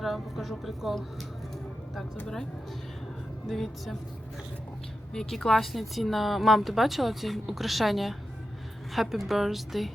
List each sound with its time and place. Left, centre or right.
0.0 s speech: centre
2.2 s speech: centre
3.5 s speech: centre
5.1 s speech: centre